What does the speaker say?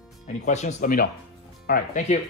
Any questions? Let me know. All right, thank you.